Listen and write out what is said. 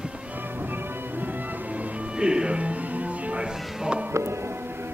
Er blieb sie bei sich verborgen.